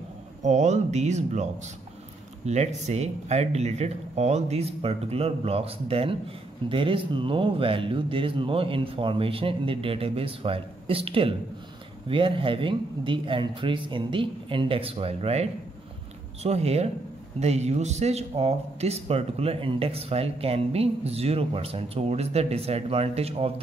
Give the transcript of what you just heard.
All these blocks. Let's say I deleted all these particular blocks, then there is no value, there is no information in the database file. Still we are having the entries in the index file, right? So here the usage of this particular index file can be 0%. So what is the disadvantage of